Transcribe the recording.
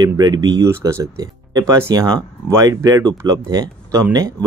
Bread भी use कर सकते हैं। मेरे पास यहाँ वाइट ब्रेड उपलब्ध है तो हमने।